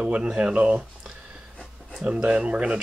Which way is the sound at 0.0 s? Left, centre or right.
Centre.